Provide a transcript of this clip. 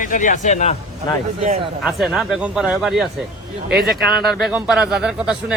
আছে না নাই? আছে না? বেগমপাড়ায় বাড়ি আছে। এই যে কানাডার বেগমপাড়া, যাদের কথা শুনে।